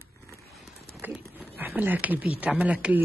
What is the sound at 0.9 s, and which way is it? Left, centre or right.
Horse, centre.